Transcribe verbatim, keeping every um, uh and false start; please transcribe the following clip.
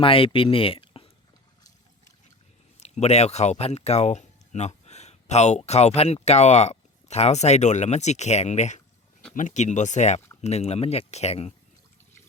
ใหม่ปีนี้ บ่ได้เอาข้าวพันธุ์เก่าเนาะ เผาข้าวพันธุ์เก่าอ่ะถ้าเราใส่โดนแล้วมันสิแข็งเด้ มันกินบ่แซ่บนึ่งแล้วมันอยากแข็ง